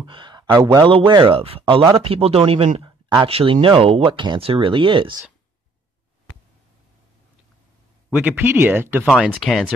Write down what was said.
are well aware of. A lot of people don't even actually know what cancer really is. Wikipedia defines cancer.